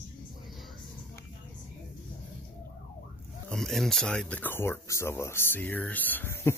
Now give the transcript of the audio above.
I'm inside the corpse of a Sears.